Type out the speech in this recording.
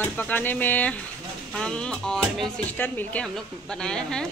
और पकाने में हम और मेरी सिस्टर मिलके हम लोग बनाए हैं।